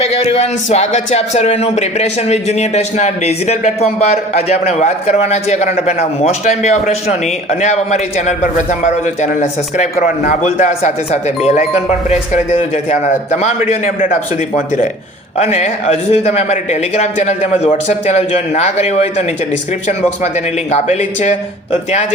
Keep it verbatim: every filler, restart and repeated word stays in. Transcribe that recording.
Everyone, સ્વાગત છે આપ સર્વેનું preparation with junior ટેસ્ટના ડિજિટલ પ્લેટફોર્મ પર. આજે આપણે વાત કરવાના છીએ કરંટ અફેરના મોસ્ટ આઈએમપી એવા પ્રશ્નોની અને આપ અમારી ચેનલ પર પ્રથમ વાર હો તો ચેનલને સબસ્ક્રાઇબ કરવા ના ભૂલતા, સાથે સાથે બેલ આઇકન પણ પ્રેસ કરી દેજો, જેથી આવનારા તમામ વિડીયોની અપડેટ આપ સુધી પહોંચતી રહે. અને હજુ સુધી તમે અમારી ટેલિગ્રામ ચેનલ તેમજ WhatsApp channel join ના કરી હોય તો નીચે ડિસ્ક્રિપ્શન બોક્સમાં તેની લિંક આપેલી જ છે, તો ત્યાં.